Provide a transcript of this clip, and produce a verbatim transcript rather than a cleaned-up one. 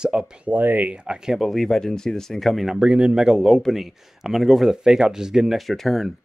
A play. I can't believe I didn't see this thing coming. I'm bringing in Mega Lopunny. I'm going to go for the fake out, just get an extra turn.